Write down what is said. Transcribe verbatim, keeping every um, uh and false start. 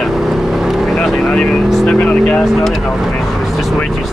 Nothing, not even stepping on the gas, nothing helped me. It's just way too